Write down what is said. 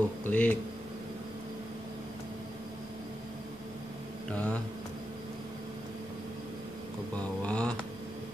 Klik. Udah ke bawah.